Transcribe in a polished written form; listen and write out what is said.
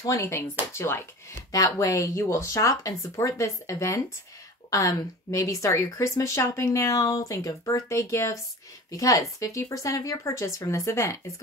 20 things that you like. That way you will shop and support this event. Maybe start your Christmas shopping now. Think of birthday gifts, because 50% of your purchase from this event is